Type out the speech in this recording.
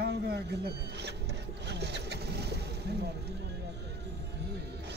قلبها.